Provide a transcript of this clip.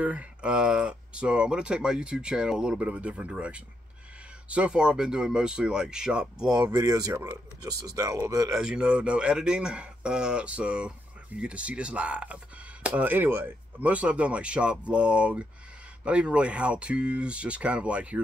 So I'm going to take my YouTube channel a little bit of a different direction. So far, I've been doing mostly like shop vlog videos. Here, I'm going to adjust this down a little bit. As you know, no editing. So you get to see this live. Anyway, mostly I've done like shop vlog, not even really how-tos, just kind of like here's